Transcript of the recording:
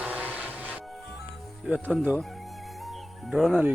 ಇವತ್ತೊಂದು ಡ್ರೋನಲ್ಲಿ.